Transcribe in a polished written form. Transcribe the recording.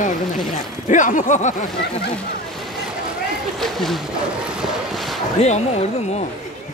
வருதுன்னு நினைக்கிறேன். ஏய் அம்மா, ஏய் அம்மா வருதுமோ.